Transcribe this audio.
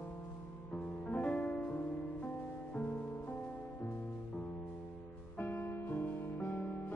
(no speech)